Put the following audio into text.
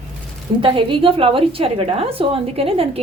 ఇంత హెవీగా ఫ్లవర్ ఇచ్చారు కదా, సో అందుకనే దానికి.